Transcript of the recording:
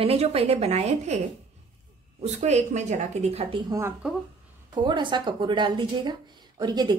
मैंने जो पहले बनाए थे उसको एक मैं जला के दिखाती हूँ आपको। थोड़ा सा कपूर डाल दीजिएगा और ये।